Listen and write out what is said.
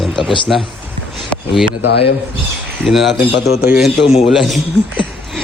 Yan, tapos na. Uwi na tayo. Hindi na natin patutuyuin to, umuulan.